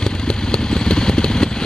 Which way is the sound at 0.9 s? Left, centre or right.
Left.